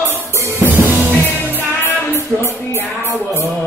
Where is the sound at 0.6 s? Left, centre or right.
Right.